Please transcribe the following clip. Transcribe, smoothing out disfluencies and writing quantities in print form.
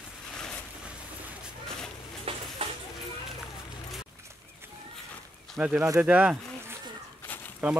என்னாச்சு, எல்லாம் வச்சாச்சா? கிளம்ப.